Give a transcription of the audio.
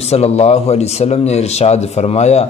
सल्लल्लाहु अलैहि वसल्लम ने इरशाद फरमाया।